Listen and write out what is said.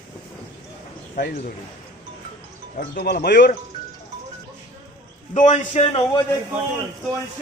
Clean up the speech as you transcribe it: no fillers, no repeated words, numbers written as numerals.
Size थोडी. वाटतं तुम्हाला मयूर 290 1 200.